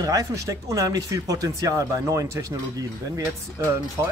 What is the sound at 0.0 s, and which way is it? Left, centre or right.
A man's voice, right.